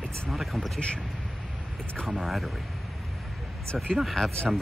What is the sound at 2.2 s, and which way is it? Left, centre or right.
Speech, centre.